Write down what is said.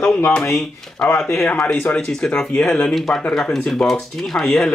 बताऊंगा मैं। अब आते हैं हमारे इस वाले चीज़ की तरफ। ये है लर्निंग पार्टनर का पेंसिल बॉक्स। जी हाँ, ये है।